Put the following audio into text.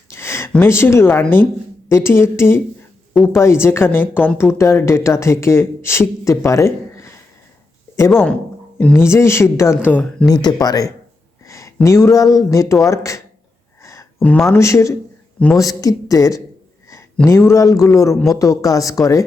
Machine learning, এটি একটি উপায় যেখানে কম্পিউটার ডেটা থেকে শিখতে পারে এবং নিজেই সিদ্ধান্ত নিতে পারে। নিউরাল নেটওয়ার্ক মানুষের মস্তিষ্কের নিউরালগুলোর মতো কাজ করে।